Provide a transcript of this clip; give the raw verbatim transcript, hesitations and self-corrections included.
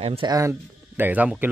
Em sẽ để ra một cái.